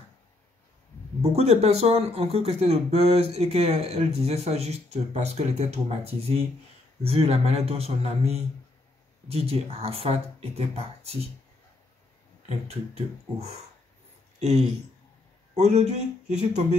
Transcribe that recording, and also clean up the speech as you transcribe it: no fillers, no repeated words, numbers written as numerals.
Beaucoup de personnes ont cru que c'était le buzz et qu'elle disait ça juste parce qu'elle était traumatisée vu la manière dont son ami DJ Arafat était parti. Un truc de ouf. Et aujourd'hui, je suis tombé.